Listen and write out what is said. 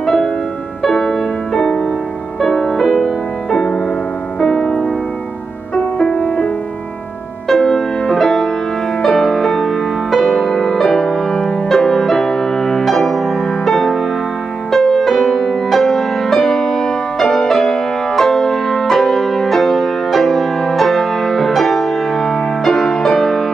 (no speech)